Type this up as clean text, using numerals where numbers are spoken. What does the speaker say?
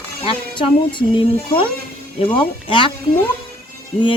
1 চামচ নিমখোল এবং 1 মুঠ নিয়ে।